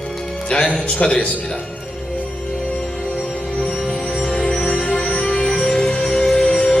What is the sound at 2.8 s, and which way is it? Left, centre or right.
Music, centre.